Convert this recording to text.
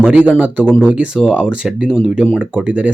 ಮರಿಗಳನ್ನ ತಗೊಂಡು ಹೋಗಿ ಸೊ ಅವ್ರ ಶೆಡ್ಡಿನ ಒಂದು ವಿಡಿಯೋ ಮಾಡಿ ಕೊಟ್ಟಿದ್ದಾರೆ.